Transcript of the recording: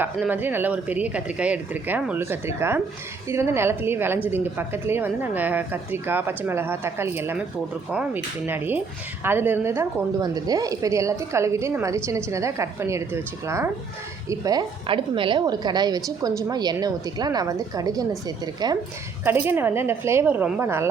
இந்த மாதிரி நல்ல ஒரு பெரிய கத்திரிக்காயை எடுத்திருக்கேன், முள்ளு கத்திரிக்காய். இது வந்து நிலத்துலேயே விளைஞ்சது. இங்கே பக்கத்துலேயே வந்து நாங்கள் கத்திரிக்காய், பச்சை மிளகாய், தக்காளி எல்லாமே போட்டிருக்கோம் வீட்டு பின்னாடி. அதிலிருந்து தான் கொண்டு வந்தது. இப்போ இது எல்லாத்தையும் கழுவிட்டு இந்த மாதிரி சின்ன சின்னதாக கட் பண்ணி எடுத்து வச்சுக்கலாம். இப்போ அடுப்பு மேலே ஒரு கடாய் வச்சு கொஞ்சமாக எண்ணெய் ஊற்றிக்கலாம். நான் வந்து கடுகெண்ணெய் சேர்த்துருக்கேன். கடுகெண்ணெய் வந்து அந்த ஃப்ளேவர் ரொம்ப நல்லா.